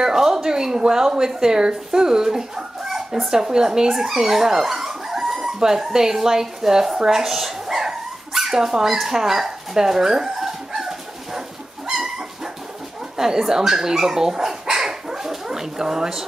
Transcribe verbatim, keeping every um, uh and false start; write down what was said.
They're all doing well with their food and stuff. We let Maizie clean it up, but they like the fresh stuff on tap better. That is unbelievable. Oh my gosh.